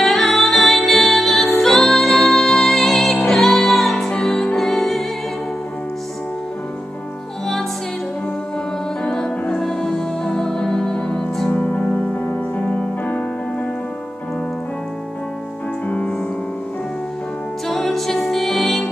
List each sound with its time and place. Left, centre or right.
0.0 s music: centre
9.0 s music: centre
11.5 s music: left
17.6 s music: centre